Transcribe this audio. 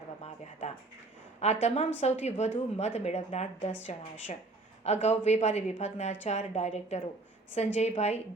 કરવામાં આવ્યા હતા. આ તમામ સૌથી વધુ મત મેળવનાર 10 જણા હશે. અગાઉ વેપારી વિભાગના ચાર ડાયરેક્ટરો સંજયભાઈ.